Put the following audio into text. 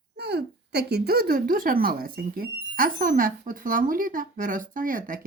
Ну, такі дуже, дуже малесенькі. А саме от фламуліна виростає такий.